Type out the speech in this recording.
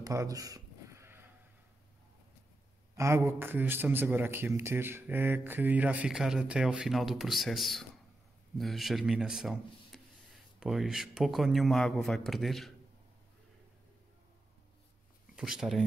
Tapados. A água que estamos agora aqui a meter é que irá ficar até ao final do processo de germinação, pois pouca ou nenhuma água vai perder por estarem.